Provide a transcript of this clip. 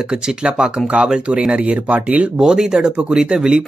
சிட்லப்பாக்கம் காவல்துறையினர் ஏற்பாட்டில் போதை தடுப்பு குறித்த விழிப்புணர்வு.